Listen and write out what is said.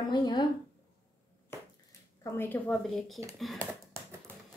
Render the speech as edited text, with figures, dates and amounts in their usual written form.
Amanhã. Calma aí que eu vou abrir aqui.